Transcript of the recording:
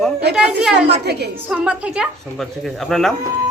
এটা সোমবার থেকে। সোমবার থেকে। সোমবার থেকে। আপনার নাম?